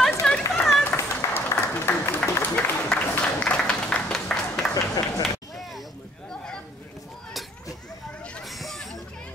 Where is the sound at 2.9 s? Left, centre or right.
Centre.